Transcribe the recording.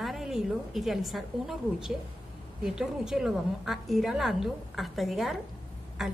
El hilo y realizar unos ruches, y estos ruches los vamos a ir alando hasta llegar al